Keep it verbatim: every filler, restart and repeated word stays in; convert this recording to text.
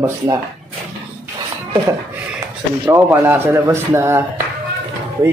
Labas na. Isang tropa, nasa labas na.